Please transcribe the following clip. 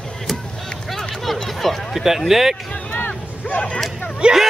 Holy fuck. Get that nick. Yeah!